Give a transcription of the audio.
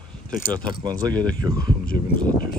Tekrar takmanıza gerek yok. Bunu cebinize atıyorsunuz.